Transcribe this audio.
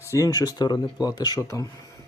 З іншої сторони плати, що там?